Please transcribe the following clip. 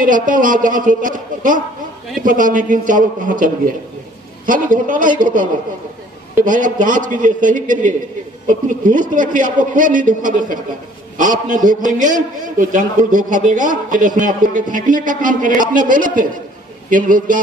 रहता है, वहां जांच होता है, कहीं पता नहीं कि चावल कहाँ चल गया, खाली घोटाला ही घोटाला। तो भाई आप जांच कीजिए, सही करिए और दुरुस्त रखिए, आपको कोई नहीं धोखा दे सकता। आपने धोखा देंगे तो जनता धोखा देगा, इसमें आपको फेंकने का काम करेगा। आपने बोले थे कि हम रोजगार।